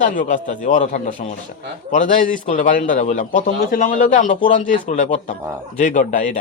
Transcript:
আমিও কাছতাছি, ওরও ঠান্ডার সমস্যা। পরে যাই স্কুলের বারান্দাটা বললাম, প্রথম বলছিলাম হলো আমরা পুরান যে স্কুলটা পড়তাম, যেই ঘরটা এটা।